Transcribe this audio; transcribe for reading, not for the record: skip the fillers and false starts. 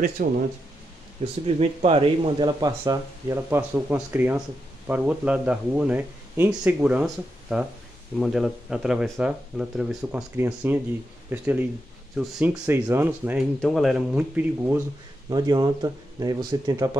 Impressionante. Eu simplesmente parei e mandei ela passar e ela passou com as crianças para o outro lado da rua, né? Em segurança, tá? Eu mandei ela atravessar, ela atravessou com as criancinhas de, deve ter ali seus 5, 6 anos, né? Então, galera, é muito perigoso, não adianta, né, você tentar passar.